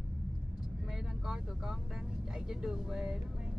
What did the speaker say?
Mẹ đang coi tụi con đang chạy trên đường về đó mẹ.